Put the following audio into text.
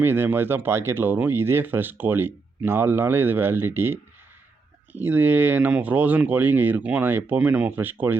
இதே மாதிரி தான் பாக்கெட்டில் வரும். இதே ஃப்ரெஷ் கோழி 4 நாள் இது வேலிடிட்டி. இது நம்ம ஃப்ரோசன் கோழி இங்கே இருக்கும். ஆனால் எப்போவுமே நம்ம ஃப்ரெஷ் கோழி.